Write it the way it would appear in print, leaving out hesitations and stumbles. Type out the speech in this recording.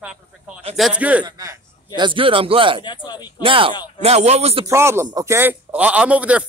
Proper precautions. That's good. Yeah. That's good. I'm glad. That's why we called Now, what was the problem? Okay, I'm over there.